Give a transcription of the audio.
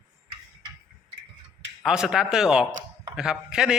เอาสตาร์เตอร์ออกนะครับ แค่นี้